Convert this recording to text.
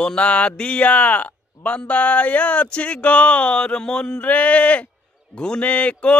সোনা দিয়া বান্দায়াছি ঘর মন রে, ঘুনে।